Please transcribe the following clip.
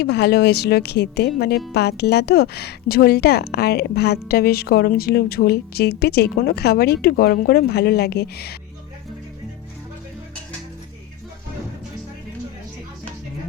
ভালো হয়েছিল খেতে, মানে পাতলা তো ঝোলটা, আর ভাতটা বেশ গরম ছিল। ঝোল দেখবে যে কোনো খাবারই একটু গরম গরম ভালো লাগে।